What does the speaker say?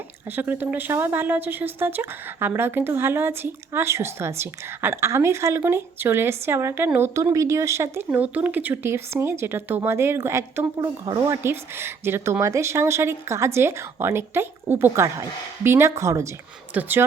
আশা করি তোমরা সবাই ভালো আছো, সুস্থ আছো। আমরাও কিন্তু ভালো আছি আর সুস্থ আছি। আর আমি ফাল্গুনি চলে এসেছি আমার একটা নতুন ভিডিওর সাথে নতুন কিছু টিপস নিয়ে, যেটা তোমাদের একদম পুরো ঘরোয়া টিপস, যেটা তোমাদের সাংসারিক কাজে অনেকটাই উপকার হয় বিনা খরচে। তো চলো।